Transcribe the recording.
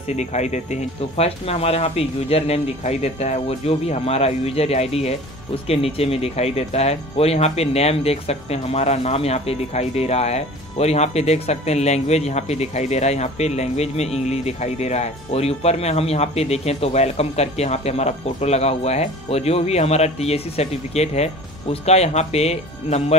से दिखाई देते हैं। तो फर्स्ट में हमारे यहाँ पे यूजर नेम दिखाई देता है और जो भी हमारा यूजर आईडी है उसके नीचे में दिखाई देता है। और यहाँ पे नेम देख सकते हैं, हमारा नाम यहाँ पे दिखाई दे रहा है। और यहाँ पे देख सकते हैं लैंग्वेज यहाँ पे दिखाई दे रहा है, यहाँ पे लैंग्वेज में इंग्लिश दिखाई दे रहा है। और ऊपर में हम यहाँ पे देखें तो welcome करके यहाँ पे हमारा फोटो लगा हुआ है। और जो भी हमारा TSC certificate है उसका यहाँ पे नंबर।